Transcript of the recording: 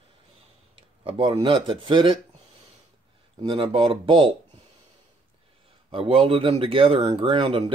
I bought a nut that fit it, and then I bought a bolt. I welded them together and ground them